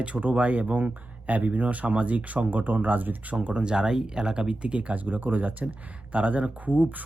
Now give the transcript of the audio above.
ছোট ভাই এবং বিভিন্ন সামাজিক সংগঠন, রাজনৈতিক সংগঠন যারাই এলাকা ভিত্তিক এই কাজগুলো করে যাচ্ছেন, তারা যেন খুব